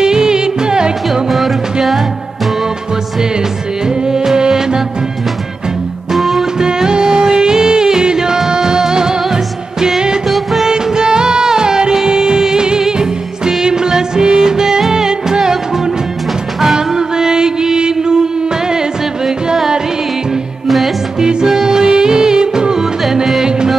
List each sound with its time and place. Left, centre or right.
0.0 s music: right
4.0 s music: centre
6.1 s music: centre
6.6 s music: right
10.2 s music: centre
10.7 s music: right
19.2 s music: centre
21.2 s music: right